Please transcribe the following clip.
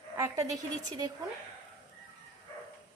আর একটা দেখিয়ে দিচ্ছি, দেখুন।